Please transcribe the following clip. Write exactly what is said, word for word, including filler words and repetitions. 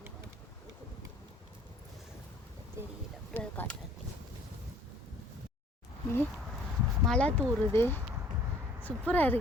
தெரியல, அப்புறம் காட்டுறேன். மழை தூறுது, சூப்பராக இருக்கு.